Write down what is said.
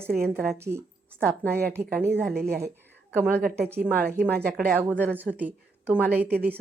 श्रीयंत्राची स्थापना या ठिकाणी झालेली आहे. कमळगट्ट्याची माळ ही माझ्याकडे अगोदरच होती. तुम्हाला इथे दिसत.